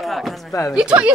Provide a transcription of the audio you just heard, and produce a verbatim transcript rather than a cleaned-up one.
You took your.